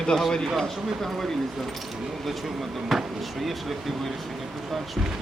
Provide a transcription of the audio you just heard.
Договорились. Да, что мы договорились, да. Ну, до чого ми домовилися? Що є шляхи вирішення питань, що